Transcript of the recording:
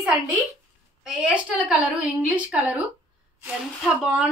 అండి. Pastel colour, English colour, ఎంత బాగుంది.